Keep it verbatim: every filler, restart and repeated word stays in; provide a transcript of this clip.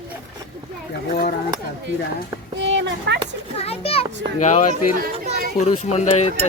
गावातील पुरुष मंडळी.